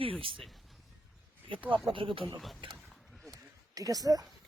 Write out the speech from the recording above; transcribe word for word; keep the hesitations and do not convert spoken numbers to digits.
হয়েছে, এ তো আপনাদেরকে ধন্যবাদ, ঠিক আছে।